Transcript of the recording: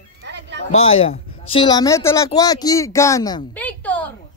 Vaya, si la mete la Cuaqui, ganan. Víctor.